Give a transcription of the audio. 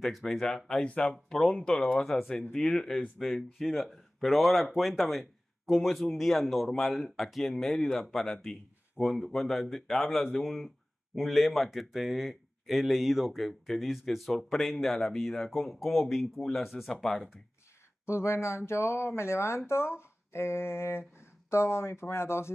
Experiencia. Ahí está, pronto la vas a sentir, Gilda. Pero ahora cuéntame, ¿cómo es un día normal aquí en Mérida para ti? Cuando hablas de un lema que te he leído que dice que sorprende a la vida, ¿cómo vinculas esa parte? Pues bueno, yo me levanto, tomo mi primera dosis.